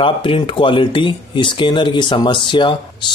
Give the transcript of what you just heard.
खराब print quality, scanner की समस्या।